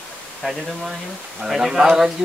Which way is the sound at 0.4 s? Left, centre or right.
Centre.